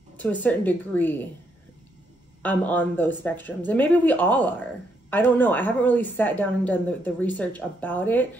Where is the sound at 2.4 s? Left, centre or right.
Centre.